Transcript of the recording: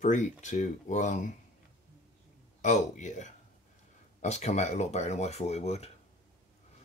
3, 2, 1. Oh yeah, that's come out a lot better than I thought it would.